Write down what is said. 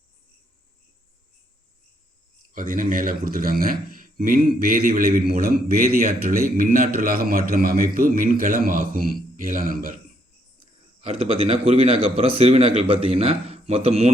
பார்த்தீங்கன்னா மேலே கொடுத்துருக்காங்க. மின் வேதி விளைவின் மூலம் வேதியாற்றலை மின்னாற்றலாக மாற்றும் அமைப்பு மின்கலம் ஆகும். 7ஆம் நம்பர். அடுத்து பார்த்தீங்கன்னா குருவினாக்கு அப்புறம் சிறுவினாக்கள் பார்த்தீங்கன்னா மொத்தம் 3.